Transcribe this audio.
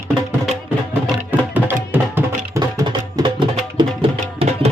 (no speech)